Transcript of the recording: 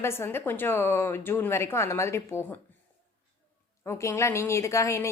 Syllabus வந்து கொஞ்சம் June வரைக்கும் அந்த மாதிரி போகும். ஓகேங்களா? நீங்கள் இதுக்காக என்ன